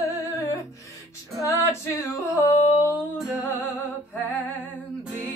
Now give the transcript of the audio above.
Try to hold up and be.